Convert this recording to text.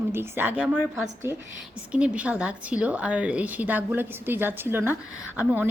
আমি দেখছি আগে আমার ফার্স্টে স্কিনে বিশাল দাগ ছিল, আর সেই দাগগুলো কিছুতেই যাচ্ছিল না। আমি অনেক।